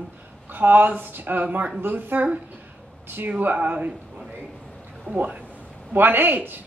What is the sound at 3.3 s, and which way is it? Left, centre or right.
Speech, right.